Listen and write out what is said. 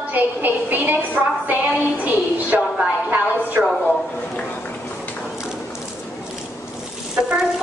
JK Phoenix Roxanne ET, shown by Callie Strobel. The first